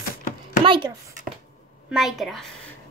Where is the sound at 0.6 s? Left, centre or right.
Right.